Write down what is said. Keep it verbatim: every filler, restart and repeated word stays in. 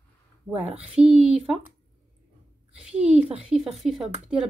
واعرة، خفيفة خفيفة خفيفة خفيفة، دايرة.